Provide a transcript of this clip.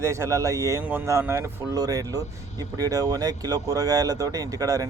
దేశాలలో ఏం కొందామన్నా కానీ ఫుల్ రేట్లు. ఇప్పుడు ఇక్కడ కొనే కిలో కూరగాయలతోటి ఇంటికాడ.